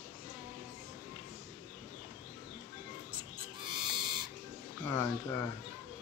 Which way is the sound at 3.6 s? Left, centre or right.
Centre.